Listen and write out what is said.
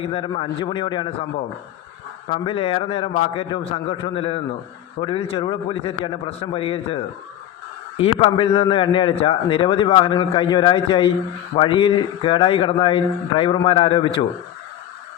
വൈകുന്നേരം 5 മണിയോടെയാണ് സംഭവം. പമ്പിൽ ഏറെ നേരം വാക്കേറ്റവും സംഘർഷവും നിലനിന്നു. ഒടുവിൽ ചെറുപുഴ പോലീസ് എത്തിയാണ് പ്രശ്നം പരിഹരിച്ചത്. ഈ പമ്പിൽ നിന്ന് എണ്ണയടിച്ച നിരവധി വാഹനങ്ങൾ കഴിഞ്ഞ ഒരാഴ്ചയായി വഴിയിൽ കേടായി കിടന്നതായി ഡ്രൈവർമാർ ആരോപിച്ചു.